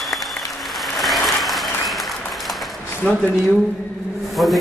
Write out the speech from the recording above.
It's not the new.